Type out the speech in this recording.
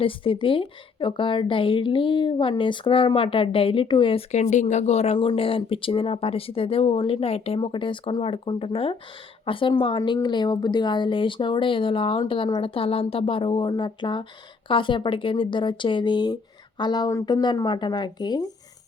పరిస్థితి. ఒక డైలీ 1 వేసుకున్నాను అనమాట. డైలీ 2 వేసుకుంటే ఇంకా ఘోరంగా ఉండేది అనిపించింది నా పరిస్థితి అయితే. Only night time ఒకటి వేసుకొని పడుకుంటున్నా. అసలు మార్నింగ్ లేవబుద్ధి కాదు, లేచినా కూడా ఏదోలా ఉంటుంది అనమాట. తల అంతా బరువు ఉన్నట్ల, కాసేపటికే నిద్ర వచ్చేది, అలా ఉంటుందన్నమాట నాకు.